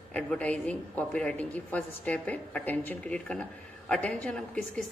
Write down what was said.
Advertising copywriting की first step है attention create करना। अटेंशन हम किस किस